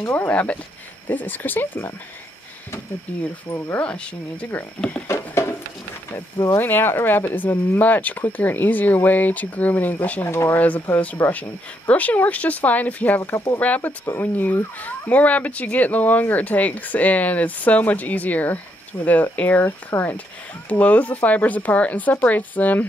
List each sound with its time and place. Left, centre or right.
0.1 s speech: centre
3.1 s speech: centre
5.0 s a sound: left
6.6 s speech: left
10.2 s speech: left
10.6 s speech: left